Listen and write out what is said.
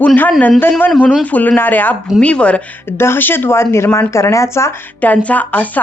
पुन्हा नंदनवन म्हणून फुलणाऱ्या भूमीवर दहशतवाद निर्माण करण्याचा त्यांचा असा.